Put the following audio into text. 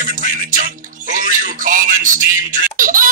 Pile of junk. Who you calling steam driven?